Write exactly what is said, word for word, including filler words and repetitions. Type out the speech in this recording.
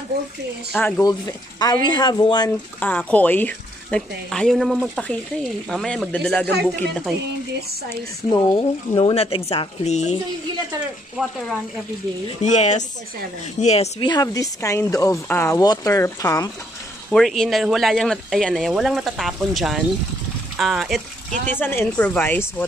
Goldfish. Ah, gold. Ah, we have one ah, koi. Nag, ayaw naman magpakita eh. Mamaya magdadalagang bukid na kayo. This size? No, no, not exactly. So you let the water run every day? Yes. twenty-four seven. Yes, we have this kind of uh, water pump wherein uh, wala yung, nat- ayan, ayan, walang natatapon dyan. Uh, it, it is an improvised.